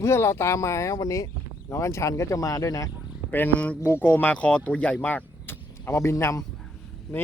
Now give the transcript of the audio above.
เพื่อนเราตามมาครับวันนี้น้องอัญชันก็จะมาด้วยนะ เป็นบูโกมาคอตัวใหญ่มาก เอามาบินนำ